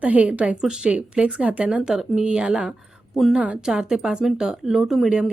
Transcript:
तर हे ड्रायफ्रूट्सचे फ्लेक्स घातल्यानंतर मी याला पुन्हा 4 ते 5 मिनटं low to medium.